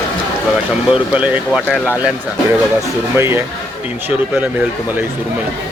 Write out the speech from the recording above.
बघा, 100 रुपयाला एक वाटा आहे लाल्यांचा. इकडे बघा, सुरमई आहे, 300 रुपयाला मिळेल तुम्हाला ही सुरमई.